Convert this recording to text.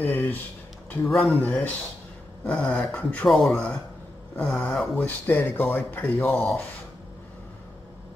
Is to run this controller with static IP off.